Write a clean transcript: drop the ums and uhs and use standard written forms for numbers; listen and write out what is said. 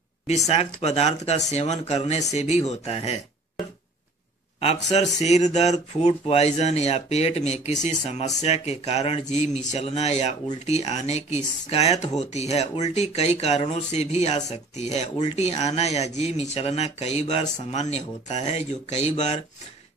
विषाक्त पदार्थ का सेवन करने से भी होता है। अक्सर सिर दर्द, फूड पॉइजन या पेट में किसी समस्या के कारण जी मिचलना या उल्टी आने की शिकायत होती है। उल्टी कई कारणों से भी आ सकती है। उल्टी आना या जी मिचलना कई बार सामान्य होता है, जो कई बार।